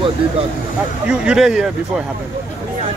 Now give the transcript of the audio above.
You dey here before it happened?